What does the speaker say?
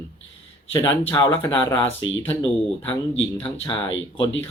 ฉะนั้นชาวลัคนาราศีธนูทั้งหญิงทั้งชายคนที่